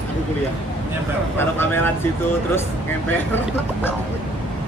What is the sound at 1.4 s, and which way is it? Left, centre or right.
Speech, centre.